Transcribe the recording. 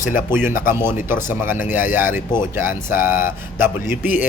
Sila po yung nakamonitor sa mga nangyayari po dyan sa WPS.